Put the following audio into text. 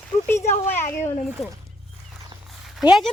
તૂટી જાવ હોય આગેવાન અમે તો. એ.